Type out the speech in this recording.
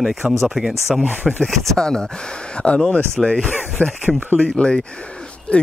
Comes up against someone with a katana, and honestly, they're completely